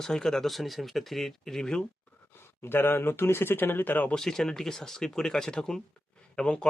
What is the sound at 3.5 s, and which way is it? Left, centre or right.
Speech, left.